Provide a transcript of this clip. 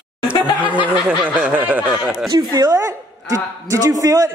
Did you feel it? Did you feel it?